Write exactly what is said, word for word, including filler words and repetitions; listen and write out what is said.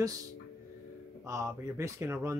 Uh, but you're basically gonna run